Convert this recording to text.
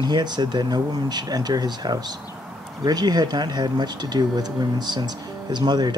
He had said that no woman should enter his house. Reggie had not had much to do with women since his mother.